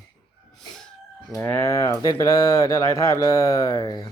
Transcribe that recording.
นะเต้นไปเลยได้หลายท่าไปเลย